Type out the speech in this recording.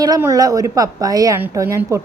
നീളമുള്ള ഒരു പപ്പായയാണ് കേട്ടോ ഞാൻ.